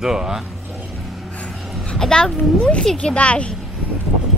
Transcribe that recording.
Да. А там в мультике даже.